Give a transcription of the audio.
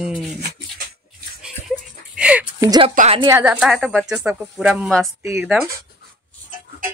जब पानी आ जाता है तो बच्चों सबको पूरा मस्ती एकदम।